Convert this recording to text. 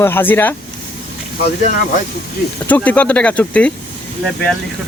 হাজিরা? হাজিরা না ভাই, চুক্তি। চুক্তি কত টাকা চুক্তি? 4200।